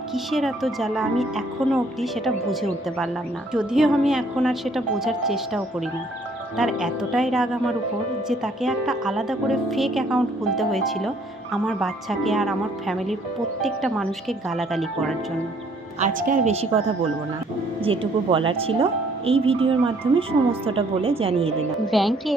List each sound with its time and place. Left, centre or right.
0.1 s speech: centre
16.0 s speech: right
17.8 s speech: right
21.8 s speech: centre